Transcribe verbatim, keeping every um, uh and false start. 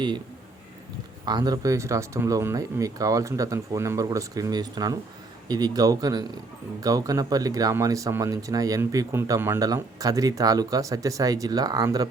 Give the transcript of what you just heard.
ఆంధ్రప్రదేశ్ రాష్ట్రంలో ఉన్నాయి. మీకు కావాల్సి ఉంటే అతని ఫోన్ నెంబర్ కూడా స్క్రీన్ మీద ఇస్తున్నాను. ఇది గౌకన గౌకనపల్లి గ్రామానికి సంబంధించిన ఎన్పి కుంట మండలం, కదిరి తాలూకా, సత్యసాయి జిల్లా, ఆంధ్ర.